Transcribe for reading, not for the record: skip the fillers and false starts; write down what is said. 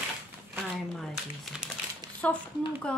Einmal diesen Soft Nougat.